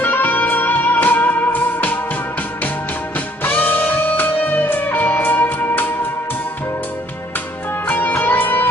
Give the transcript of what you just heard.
(no speech)